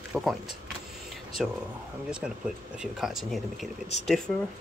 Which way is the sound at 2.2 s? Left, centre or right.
Centre.